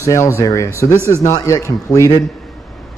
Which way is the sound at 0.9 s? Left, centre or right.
Right.